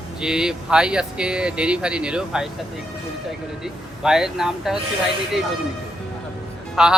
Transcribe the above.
যে ভাই আজকে ডেলিভারি নিল, ভাইয়ের সাথে একটু পরিচয় করে দিই। ভাইয়ের নামটা হচ্ছে, ভাই নিজেই বলুন একটু।